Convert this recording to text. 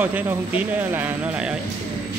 Thế thôi, không tí nữa là nó lại ấy.